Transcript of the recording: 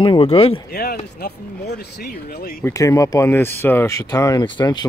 We're good? Yeah, there's nothing more to see, really. We came up on this Chatayan extension